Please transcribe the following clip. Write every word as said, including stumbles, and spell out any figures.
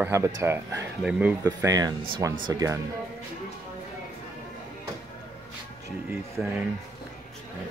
Habitat. They moved the fans once again. G E thing.